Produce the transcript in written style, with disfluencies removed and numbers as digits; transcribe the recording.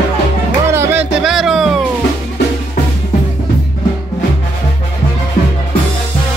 Ahora vente, Vero.